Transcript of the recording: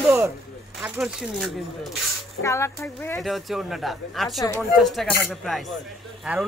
সুন্দর আকর্ষণীয় কিন্তু কালার থাকবে। এটা হচ্ছে ওড়নাটা, 850 টাকা থাকবে প্রাইস। আর।